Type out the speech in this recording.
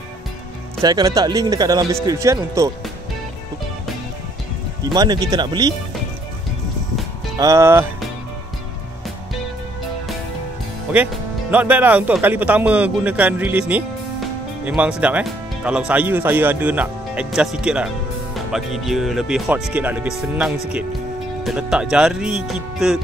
Saya akan letak link dekat dalam description untuk di mana kita nak beli. Okay, not bad lah untuk kali pertama gunakan release ni. Memang sedap eh. Kalau saya ada nak adjust sikit lah, nak bagi dia lebih hot sikit lah, lebih senang sikit. Kita letak jari kita.